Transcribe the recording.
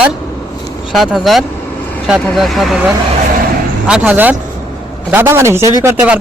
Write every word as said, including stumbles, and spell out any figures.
সাত হাজার, সাত হাজার, সাত হাজার, আট হাজার। দাদা মানে হিসেবই করতে পার।